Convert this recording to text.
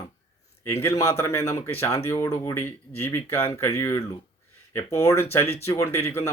എങ്കിൽ മാത്രമേ നമുക്ക് ശാന്തിയോടുകൂടി ജീവിക്കാൻ കഴിയുകയുള്ളൂ. എപ്പോഴും ചലിച്ചു കൊണ്ടിരിക്കുന്ന